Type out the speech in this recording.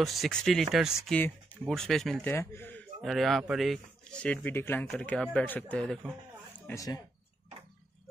60 litres की boot space मिलते हैं और यहाँ पर एक सीट भी डिक्लाइन करके आप बैठ सकते हैं। देखो ऐसे।